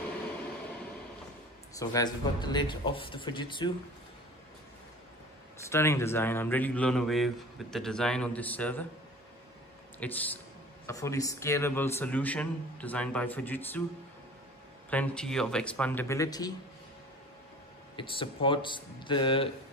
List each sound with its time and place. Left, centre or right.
1.8 s a man's voice: centre
5.7 s a man's voice: centre
9.9 s a man's voice: centre
14.9 s a man's voice: centre
17.9 s a man's voice: centre